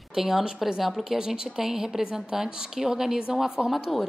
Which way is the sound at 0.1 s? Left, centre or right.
Centre.